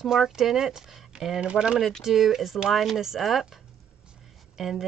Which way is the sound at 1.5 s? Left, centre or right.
Right.